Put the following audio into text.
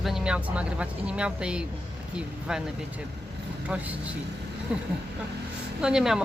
Nie miałam co nagrywać i nie miałam tej takiej weny, wiecie, twórczości. No nie miałam.